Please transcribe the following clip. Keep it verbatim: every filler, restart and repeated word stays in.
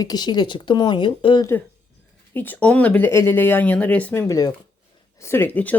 Bir kişiyle çıktım on yıl öldü. Hiç onunla bile el ele yan yana resmim bile yok. Sürekli